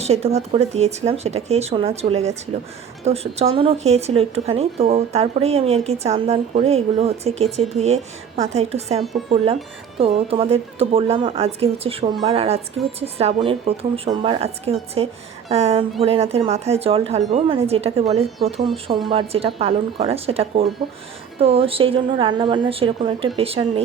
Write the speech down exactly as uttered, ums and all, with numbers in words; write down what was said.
সেদ্ধ ভাত করে দিয়েছিলাম, সেটা খেয়ে সোনা চলে গেছিলো। তো চন্দনও খেয়েছিল একটুখানি। তো তারপরেই আমি আর কি চান দান করে এগুলো হচ্ছে কেচে ধুয়ে মাথায় একটু শ্যাম্পু করলাম। তো তোমাদের তো বললাম আজকে হচ্ছে সোমবার, আর আজকে হচ্ছে শ্রাবণের প্রথম সোমবার। আজকে হচ্ছে ভোলেনাথের মাথায় জল ঢালবো, মানে যেটাকে বলে প্রথম সোমবার যেটা পালন করা সেটা করব। তো সেই জন্য রান্নাবান্নার সেরকম একটা প্রেশার নেই।